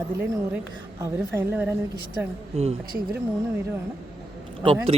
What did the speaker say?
അതിലെ നൂറ് അവർ ഫൈനലിൽ വരാൻ എനിക്ക് ഇഷ്ടമാണ്. പക്ഷെ ഇവർ മൂന്ന് പേരുമാണ് ടോപ്പ് 3.